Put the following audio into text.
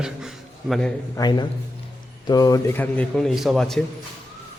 মানে আয়না। তো এখানে দেখুন এইসব আছে।